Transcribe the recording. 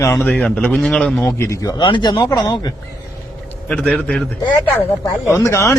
കാണുന്നത് കണ്ടല്ലോ, കുഞ്ഞുങ്ങളെ നോക്കിയിരിക്കുക. കാണിച്ചാ നോക്കടാ, നോക്ക്, എടുത്ത് എടുത്ത് എടുത്ത് ഒന്ന്.